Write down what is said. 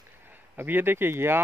अब ये देखिए, यहाँ।